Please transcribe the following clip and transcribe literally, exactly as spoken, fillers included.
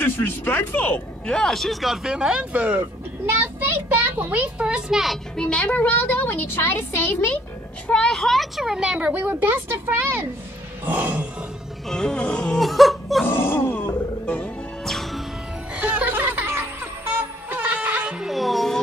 Disrespectful! Yeah, she's got vim and verve. Now think back when we first met. Remember, Raldo, when you tried to save me? Try hard to remember. We were best of friends.